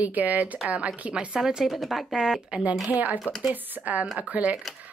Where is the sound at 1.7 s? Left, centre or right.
Centre.